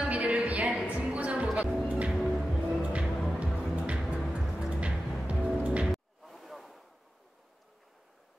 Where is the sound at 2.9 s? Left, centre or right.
Centre.